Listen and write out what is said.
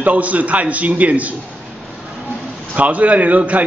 都是碳锌电池，考试看起来都是碳。